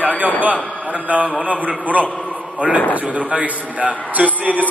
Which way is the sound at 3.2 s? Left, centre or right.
Right.